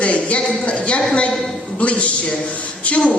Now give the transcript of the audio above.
Якнайближче. Чому?